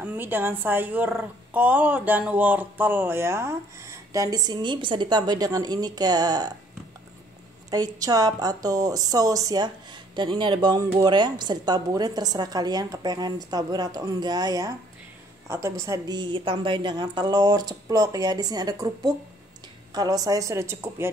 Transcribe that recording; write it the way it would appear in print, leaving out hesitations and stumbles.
Mie dengan sayur kol dan wortel ya. Dan di sini bisa ditambah dengan ini kayak kecap atau saus ya. Dan ini ada bawang goreng, bisa ditaburin terserah kalian kepengen ditabur atau enggak ya. Atau bisa ditambahin dengan telur ceplok ya. Di sini ada kerupuk. Kalau saya sudah cukup ya.